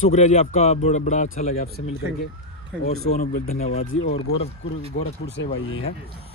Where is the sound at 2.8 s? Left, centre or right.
Left.